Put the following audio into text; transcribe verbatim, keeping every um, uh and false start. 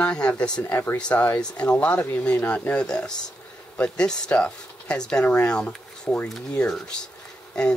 I have this in every size, and a lot of you may not know this, but this stuff has been around for years. And